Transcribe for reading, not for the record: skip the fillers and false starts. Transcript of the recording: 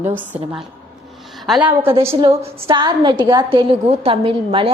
సినిమాలు. అలా ఒక దశలో స్టార్ నటిగా తెలుగు, తమిళ్,